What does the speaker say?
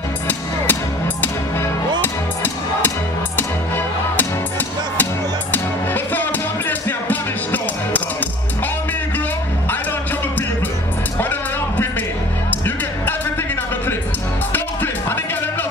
But for a place here, punish though. All me grow, I don't trouble people. But don't ramp with me. You get everything in a clip. Don't flip. And the girl them love.